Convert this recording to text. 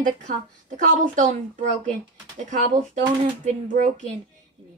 The cobblestone broken. The cobblestone has been broken.